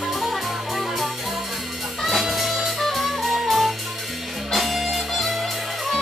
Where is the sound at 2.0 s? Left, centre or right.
Centre.